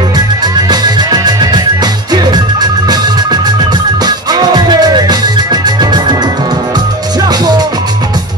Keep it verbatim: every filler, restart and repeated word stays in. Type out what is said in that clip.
Yeah. Okay. Chapo.